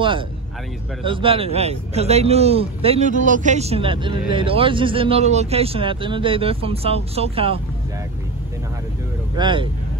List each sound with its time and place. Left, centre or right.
1.0 s a man's voice: centre
9.4 s speech: centre